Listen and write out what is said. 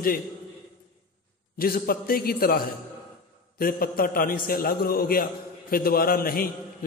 जिस पत्ते की तरह है, जैसे पत्ता टानी से अलग हो गया फिर दोबारा नहीं।